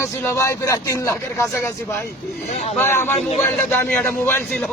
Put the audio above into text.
ছিল ভাই প্রায় 3 লাখের কাছাকাছি ভাই। ভাই আমার মোবাইলটা দামি একটা মোবাইল ছিল।